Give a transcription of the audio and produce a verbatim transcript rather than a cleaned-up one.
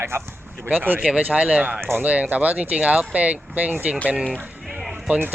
ครับ ก็คือเก็บไว้ใช้เลย ใช่ ของตัวเอง แต่ว่าจริงๆแล้วเป้เป้จริงๆเป็น คน